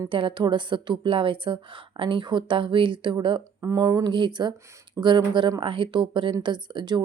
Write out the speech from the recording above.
त्याला थोडंसं तूप लावायचं आणि होता होईल तेवढं मळून घ्यायचं. गरम गरम आहे तोपर्यंतच. जेवढं.